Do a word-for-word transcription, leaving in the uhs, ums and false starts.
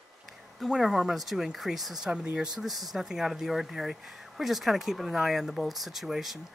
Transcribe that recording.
The winter hormones do increase this time of the year, so this is nothing out of the ordinary. We're just kind of keeping an eye on the bolt situation.